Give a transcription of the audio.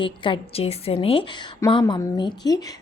Cake cut చేస్తేనే మా మమ్మీకి.